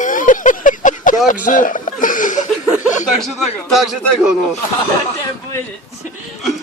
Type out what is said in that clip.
Także tego. Także tego, no. Chciałem powiedzieć.